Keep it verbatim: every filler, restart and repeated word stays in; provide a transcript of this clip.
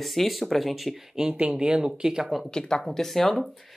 Exercício para a gente ir entendendo o que que o que está acontecendo.